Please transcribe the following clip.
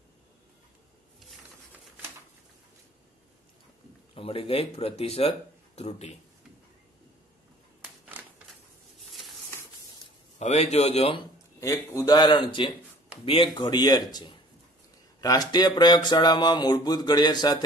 મળી ગઈ પ્રતિશત ત્રુટિ. હવે જોજો, એક ઉદાહરણ છે. બે ઘડિયાળ છે. રાષ્ટ્રીય પ્રયોગશાળામાં મૂળભૂત ઘડિયાળ સાથે.